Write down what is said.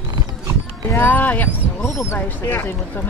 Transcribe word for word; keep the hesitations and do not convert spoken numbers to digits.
Ja, ja, roddelbijster, dat is toch.